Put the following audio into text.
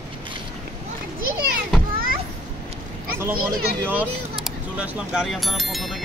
আসসালামু আলাইকুম ভিউয়ার্স, চলে আসলাম গাড়ি হাসানের পক্ষ থেকে।